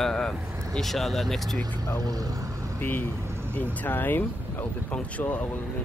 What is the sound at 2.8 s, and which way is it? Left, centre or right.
Speech, left.